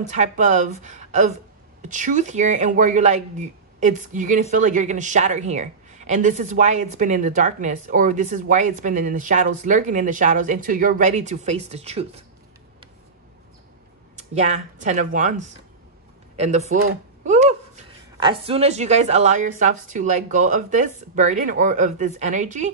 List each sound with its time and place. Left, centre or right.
0.1 s speech: right
14.3 s speech: right
17.2 s a sound: right
18.1 s speech: centre